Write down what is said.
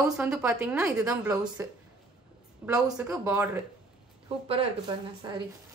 Blouse வந்து பார்த்தீங்கன்னா இதுதான் ப்ளவுஸு. ப்ளவுஸுக்கு பார்ட்ரு சூப்பராக இருக்குது பாருங்க சாரி.